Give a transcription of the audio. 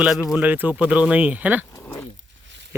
गुलाबी बोंडाळीचा उपद्रव नाही आहे, है ना? नाही.